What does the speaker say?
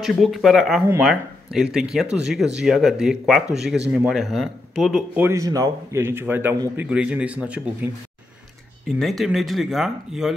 Notebook para arrumar, ele tem 500 GB de HD, 4 GB de memória RAM, todo original, e a gente vai dar um upgrade nesse notebook, hein? E nem terminei de ligar e olha.